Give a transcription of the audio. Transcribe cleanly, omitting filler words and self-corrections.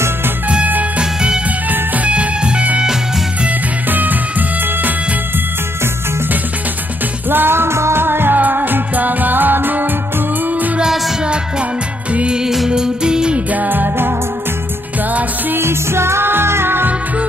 Lambaian tanganmu ku rasakan pilu di dada, kasih sayangku.